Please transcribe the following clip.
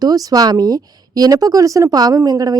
స్వామి, ఇనుప గొలుసును పాము మింగడం.